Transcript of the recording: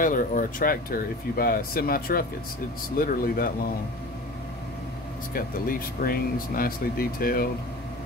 Or a tractor, if you buy a semi-truck, it's literally that long. It's got the leaf springs nicely detailed.